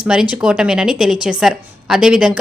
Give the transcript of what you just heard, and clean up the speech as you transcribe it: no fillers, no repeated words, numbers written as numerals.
స్మరించుకోవటమేనని తెలియజేశారు. అదేవిధంగా.